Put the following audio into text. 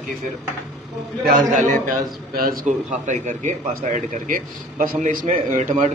के फिर प्याज डाले, प्याज को हाफ फ्राई करके पास्ता ऐड करके बस हमने इसमें टमाटर।